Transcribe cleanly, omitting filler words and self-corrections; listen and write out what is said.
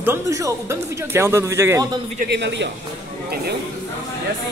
O dono do jogo, o dono do videogame. Quem é o dono do videogame? Olha o dono do videogame ali, ó. Entendeu? E assim.